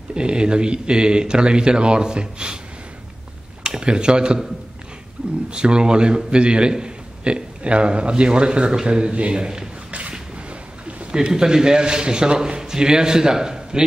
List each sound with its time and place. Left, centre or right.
0.1 s a man's voice: right
3.6 s speech: right
5.5 s a man's voice: right
11.1 s a man's voice: centre